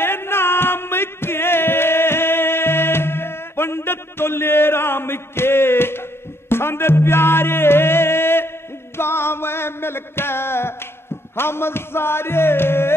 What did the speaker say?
नाम के, पंडित तुले राम के छंद प्यारे। गाँव मिलके हम सारे।